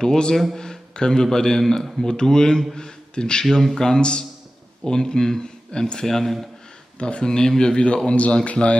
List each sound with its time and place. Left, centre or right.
0.0 s a man's voice: centre
6.0 s speech: centre
7.0 s speech: left
7.2 s a man's voice: centre